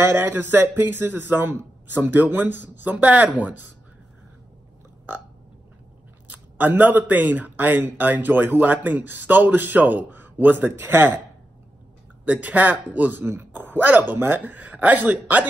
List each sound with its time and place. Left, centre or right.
0.0 s speech: right
6.2 s speech: right
12.3 s speech: centre